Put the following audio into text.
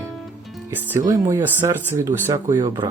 Ісціли моє серце від усякої образи.